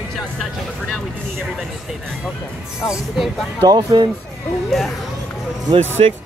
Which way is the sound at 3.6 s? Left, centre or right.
Right.